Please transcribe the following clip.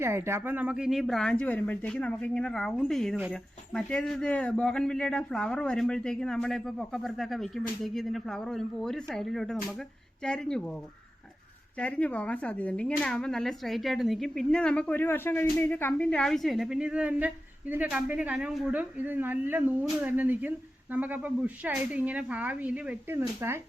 ആയിട്ട്. അപ്പം നമുക്ക് ഇനി ബ്രാഞ്ച് വരുമ്പോഴത്തേക്ക് നമുക്കിങ്ങനെ റൗണ്ട് ചെയ്ത് വരും. മറ്റേത് ഇത് ബോഗൺവില്ലയുടെ ഫ്ലവർ വരുമ്പോഴത്തേക്ക് നമ്മളിപ്പോൾ പൊക്കപ്പുറത്തൊക്കെ വെക്കുമ്പോഴത്തേക്ക് ഇതിന്റെ ഫ്ലവർ വരുമ്പോൾ ഒരു സൈഡിലോട്ട് നമുക്ക് ചരിഞ്ഞു പോകാൻ സാധ്യതയുണ്ട്. ഇങ്ങനെ ആകുമ്പോൾ നല്ല സ്ട്രൈറ്റ് ആയിട്ട് നിൽക്കും. പിന്നെ നമുക്ക് ഒരു വർഷം കഴിയുമ്പോൾ ഇതിന്റെ കമ്പിന്റെ ആവശ്യമില്ല. പിന്നെ ഇതിന്റെ കമ്പിന് കനവും കൂടും. ഇത് നല്ല നൂന്ന് തന്നെ നിൽക്കും. നമുക്കപ്പോൾ ബുഷായിട്ട് ഇങ്ങനെ ഭാവിയിൽ വെട്ടി നിർത്താൻ.